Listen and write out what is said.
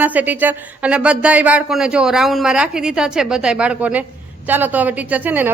છે ટીચર. અને બધાય બાળકોને જો રાઉન્ડમાં રાખી દીધા છે બધાય બાળકોને. ચાલો તો હવે ટીચર છે ને એને.